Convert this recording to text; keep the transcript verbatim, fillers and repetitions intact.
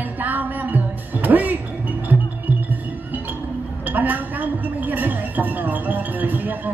เจ้าแม่มเลย เฮ้ย บัลลังก์เจ้ามันขึ้นมาเยี่ยมได้ไง สง่ามากเลยเนี่ยค่ะ